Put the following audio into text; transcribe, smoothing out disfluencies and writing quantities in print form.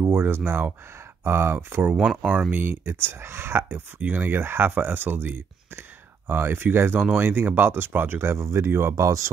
Reward is now for one army, it's if you're gonna get half a SLD. If you guys don't know anything about this project, I have a video about